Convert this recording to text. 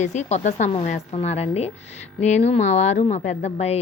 చేసి కొత్త స్తంభం వేస్తున్నారండి. నేను, మా వారు, మా పెద్దబ్బాయి.